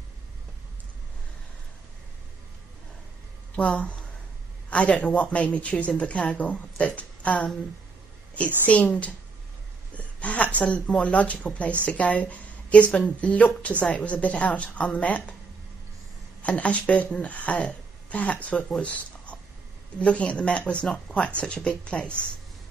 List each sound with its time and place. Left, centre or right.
3.6 s speech: centre
8.6 s a woman's voice: centre
16.4 s speech: centre